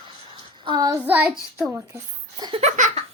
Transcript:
Ağzı aç domates.